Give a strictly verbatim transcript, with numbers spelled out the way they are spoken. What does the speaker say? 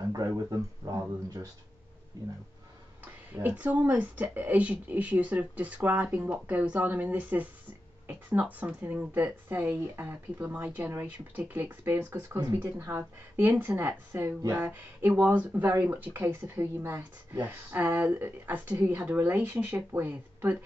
And grow with them rather than just, you know. Yeah. It's almost, as you, as you're sort of describing what goes on, I mean, this is, it's not something that, say, uh, people of my generation particularly experience, 'cause of course we Mm. didn't have the internet, so Yeah. uh, it was very much a case of who you met, Yes. uh, as to who you had a relationship with. But